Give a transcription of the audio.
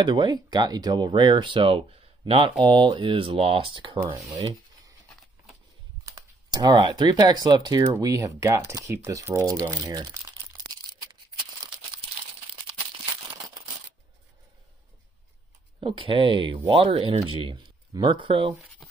Either way, got a double rare, so not all is lost currently. All right, 3 packs left here. We have got to keep this roll going here. Okay, Water Energy, Murkrow,